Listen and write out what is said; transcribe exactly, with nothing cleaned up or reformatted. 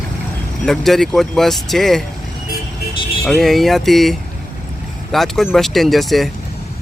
Luxury coach બસ છે. હવે અહીંયાથી રાજકોટ બસ સ્ટેન્ડ જશે.